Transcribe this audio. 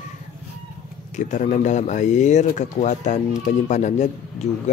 Kita rendam dalam air, kekuatan penyimpanannya juga.